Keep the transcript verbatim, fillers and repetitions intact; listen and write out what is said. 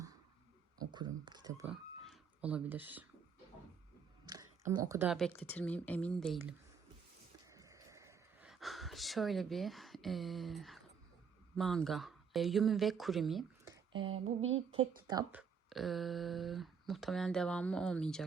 Okurum kitabı. Olabilir. Ama o kadar bekletir miyim emin değilim. Şöyle bir e, manga. E, Yumi ve Kurumi. E, bu bir tek kitap. E, muhtemelen devamı olmayacak.